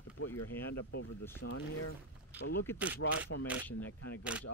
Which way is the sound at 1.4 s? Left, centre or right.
Left.